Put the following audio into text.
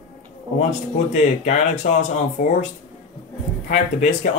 I want you to put the garlic sauce on first, part the biscuit.